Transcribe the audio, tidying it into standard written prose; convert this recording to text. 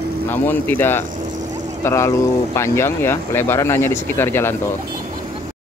Namun tidak terlalu panjang ya, pelebaran hanya di sekitar jalan tol.